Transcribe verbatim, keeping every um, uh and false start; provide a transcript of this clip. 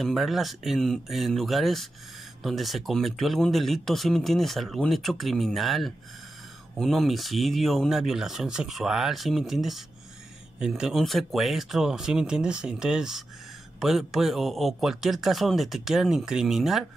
Sembrarlas en, en lugares donde se cometió algún delito, ¿sí me entiendes? Algún hecho criminal, un homicidio, una violación sexual, ¿sí me entiendes? Un secuestro, ¿sí me entiendes? Entonces, puede, puede, o, o cualquier caso donde te quieran incriminar.